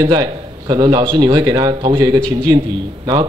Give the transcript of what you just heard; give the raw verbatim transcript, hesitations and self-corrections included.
现在可能老师你会给他同学一个情境题，然后。